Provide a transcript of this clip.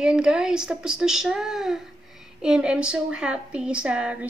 Ayan guys, tapos na siya. And I'm so happy sa